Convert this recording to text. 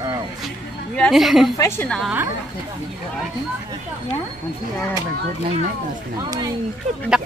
You are so professional. Yeah. I think I have a good night last night. Duck.